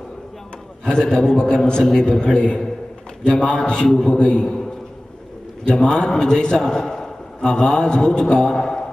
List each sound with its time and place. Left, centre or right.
1.0 s a man's voice: centre
5.7 s a man's voice: left